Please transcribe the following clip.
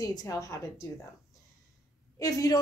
Detail how to do them. If you don't